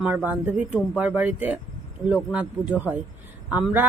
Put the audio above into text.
আমার বান্ধবী টুম্পার বাড়িতে লোকনাথ পুজো হয়। আমরা।